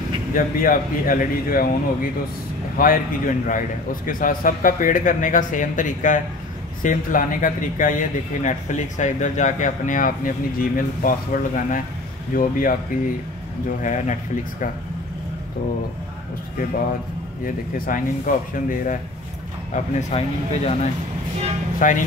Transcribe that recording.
जब भी आपकी LED जो है ऑन होगी तो हायर की जो एंड्रॉयड है उसके साथ सबका पेड करने का सेम तरीका है, सेम चलाने का तरीका है। ये देखिए नेटफ्लिक्स है, इधर जाके अपने आपने अपनी जीमेल पासवर्ड लगाना है जो भी आपकी जो है नेटफ्लिक्स का। तो उसके बाद ये देखिए साइन इन का ऑप्शन दे रहा है, आपने साइन इन पे जाना है। Sign in.